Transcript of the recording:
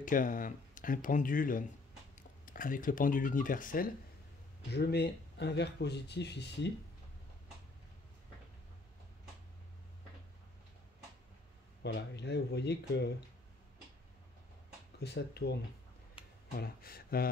Un pendule, avec le pendule universel, je mets un verre positif ici. Voilà, et là vous voyez que ça tourne. Voilà.